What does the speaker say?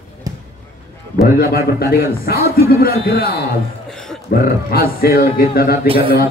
Boleh lapangan pertandingan, satu kemudian keras berhasil kita nantikan lewat.